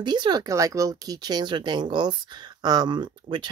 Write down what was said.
These are like little keychains or dangles, which